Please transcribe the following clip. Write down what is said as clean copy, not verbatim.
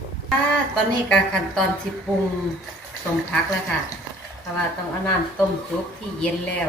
ตอนนี้ก็ขั้นตอนที่ปรุงต้มผักแล้วค่ะ เพราะว่าต้องเอาน้ำต้มสุกที่เย็นแล้ว